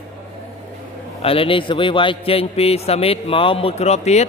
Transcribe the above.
ឥឡូវនេះសវីវាយចេញពីសាមីតមកមួយគ្រាប់ទៀត។